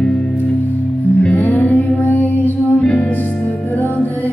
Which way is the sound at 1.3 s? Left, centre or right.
Left.